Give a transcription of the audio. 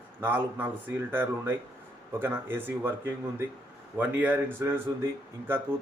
నాలుగు నాలుగు సీల్ టైర్లు ఉన్నాయి, ఓకేనా? ఏసీ వర్కింగ్ ఉంది. 1 ఇయర్ ఇన్సూరెన్స్ ఉంది. ఇంకా.